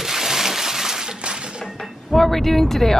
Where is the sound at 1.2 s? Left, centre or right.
Right.